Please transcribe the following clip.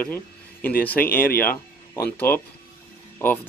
In the same area on top of